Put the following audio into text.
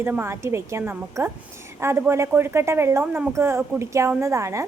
ഇത് മാറ്റി വയ്ക്കാം നമുക്ക്. അതുപോലെ കൊഴുക്കട്ട വെള്ളവും നമുക്ക് കുടിക്കാവുന്നതാണ്.